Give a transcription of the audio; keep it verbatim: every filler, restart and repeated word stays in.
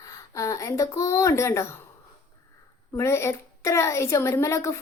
എന്തൊക്കെയോ ഉണ്ട് കണ്ടോ. നമ്മൾ എത്ര ഈ ചുമരുമ്മലൊക്കെ.